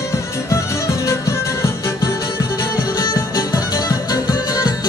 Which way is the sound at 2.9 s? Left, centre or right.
Left.